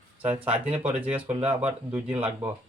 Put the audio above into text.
4 দিনের পরে জিজ্ঞেস করলে আবার 2 দিন লাগবো।